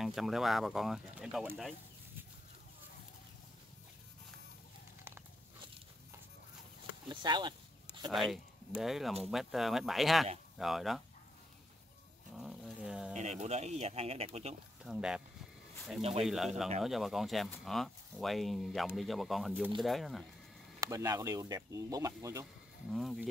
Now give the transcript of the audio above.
103 bà con ơi. Em coi quanh đấy. Mét 6 anh. Đây, đế là 1 mét 7 ha. Dạ. Rồi đó. Cái này bộ đế và thân rất đẹp cô chú. Thân đẹp. Em ghi lại lần nữa cho bà con xem. Đó, quay vòng đi cho bà con hình dung cái đế đó nè. Bên nào cũng đều đẹp bốn mặt cô chú. Ừ.